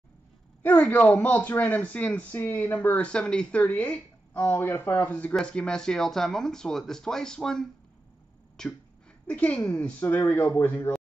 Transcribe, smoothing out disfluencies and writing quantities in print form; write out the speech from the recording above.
Here we go, multi-random CNC number 7038. All we got to fire off is the Gretzky Messier all-time moments. We'll hit this twice. 1, 2. The Kings. So there we go, boys and girls.